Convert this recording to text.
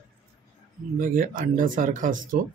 बघ, हे अंडासारखा असतो.